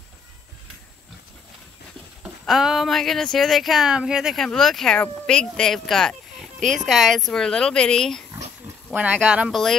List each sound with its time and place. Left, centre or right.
2.2 s speech: centre
4.4 s speech: centre
8.9 s speech: centre
9.5 s speech: centre